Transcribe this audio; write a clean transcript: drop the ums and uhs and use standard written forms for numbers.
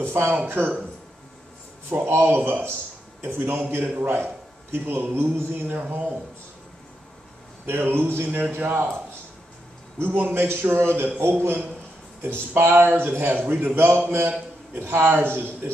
The final curtain for all of us if we don't get it right. People are losing their homes. They're losing their jobs. We want to make sure that Oakland inspires, it has redevelopment, it hires, it